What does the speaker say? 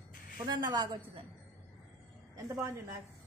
పునర్నవాకు వచ్చిందండి. ఎంత బాగుంది నాకు.